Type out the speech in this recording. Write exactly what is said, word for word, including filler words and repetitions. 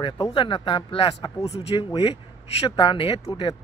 တယ်သုံးဆယ့်နှစ်သန်း plus အပိုဆုကြေးငွေရှစ်သန်းနဲ့ total။